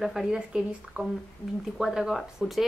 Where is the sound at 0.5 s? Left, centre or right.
Centre.